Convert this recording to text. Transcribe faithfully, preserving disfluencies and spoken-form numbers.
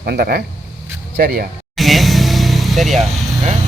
வந்துடுறேன். சரியா? சரியா? ஆ.